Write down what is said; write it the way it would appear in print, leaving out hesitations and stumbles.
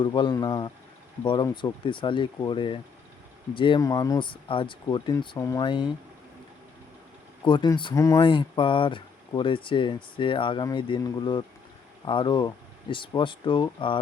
দুর্বল না, বরং শক্তিশালী করে। যে মানুষ আজ কঠিন সময় পার করেছে, সে আগামী দিনগুলো আরও স্পষ্ট।